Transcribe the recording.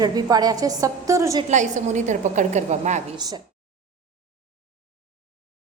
ઝડપી પાડ્યા છે. 17 જેટલા ઇસમોની ધરપકડ કરવામાં આવી છે.